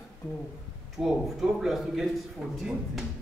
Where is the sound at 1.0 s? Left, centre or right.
Centre.